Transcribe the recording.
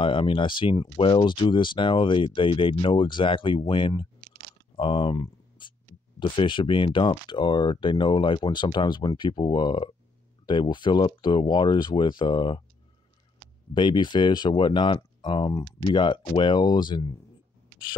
I mean, I've seen whales do this now. They know exactly when the fish are being dumped, or they know like when sometimes when people they will fill up the waters with baby fish or whatnot. You got whales and